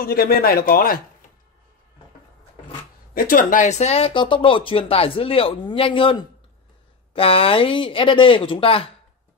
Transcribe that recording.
Như cái main này nó có này. Cái chuẩn này sẽ có tốc độ truyền tải dữ liệu nhanh hơn cái SSD của chúng ta.